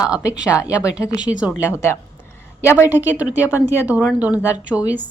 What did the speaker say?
अपेक्षा या बैठकीशी जोडल्या होत्या. या बैठकीत तृतीयपंथीय धोरण 2024.